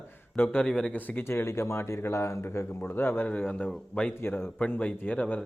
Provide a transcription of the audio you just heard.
doctor இவருக்கு சிகிச்சை அளிக்க மாட்டீர்களா என்று கேட்கும் பொழுது அவர் அந்த வைத்தியர், பெண் வைத்தியர், அவர்